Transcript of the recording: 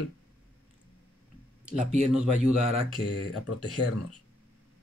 La piel nos va a ayudar a protegernos.